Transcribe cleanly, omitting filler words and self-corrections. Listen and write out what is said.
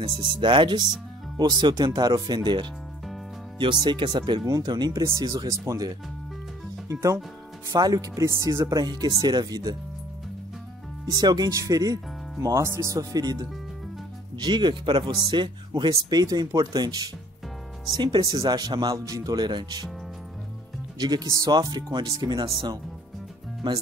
Necessidades ou se eu tentar ofender? E eu sei que essa pergunta eu nem preciso responder. Então, fale o que precisa para enriquecer a vida. E se alguém te ferir, mostre sua ferida. Diga que para você o respeito é importante, sem precisar chamá-lo de intolerante. Diga que sofre com a discriminação, mas